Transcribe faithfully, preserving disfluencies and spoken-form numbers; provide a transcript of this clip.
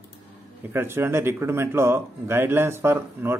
ఇక్కడ చూడండి, రిక్రూట్మెంట్లో guide lines for note.